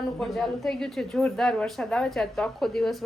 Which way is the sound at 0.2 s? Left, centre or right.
Centre.